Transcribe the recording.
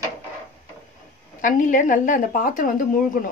தண்ணியில் நல்லா அந்த பாத்திரம் வந்து மூழ்கணும்.